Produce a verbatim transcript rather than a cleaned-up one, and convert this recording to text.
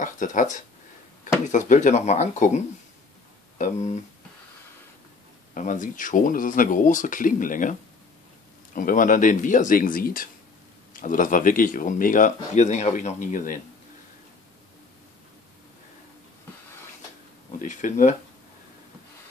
Geachtet hat, kann sich das Bild ja nochmal angucken. Ähm, weil man sieht schon, das ist eine große Klingenlänge. Und wenn man dann den Wirsing sieht, also das war wirklich so ein mega Wirsing, habe ich noch nie gesehen. Und ich finde,